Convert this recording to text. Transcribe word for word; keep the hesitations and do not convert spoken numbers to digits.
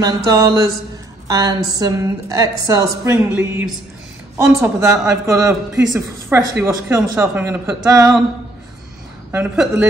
Mandalas and some X L spring leaves. On top of that, I've got a piece of freshly washed kiln shelf I'm gonna put down. I'm gonna put the lid